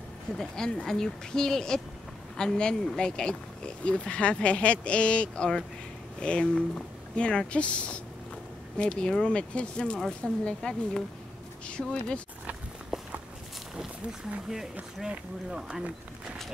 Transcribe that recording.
To the end, and you peel it, and then like you have a headache or you know, just maybe rheumatism or something like that, and you chew this. This one here is red willow, and